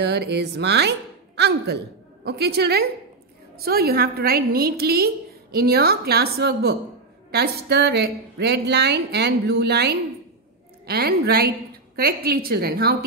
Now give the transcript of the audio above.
Is my uncle. Okay, children? So you have to write neatly in your classwork book. Touch the red line and blue line and write correctly, children. How